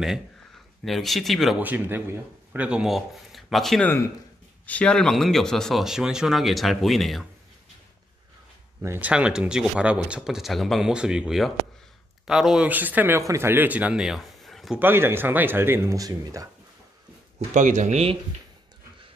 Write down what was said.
네, 그냥 이렇게 city view라 보시면 되고요. 그래도 뭐 막히는 시야를 막는 게 없어서 시원시원하게 잘 보이네요. 네, 창을 등지고 바라본 첫 번째 작은 방 모습이고요. 따로 시스템 에어컨이 달려있진 않네요. 붙박이장이 상당히 잘 되어 있는 모습입니다. 붙박이장이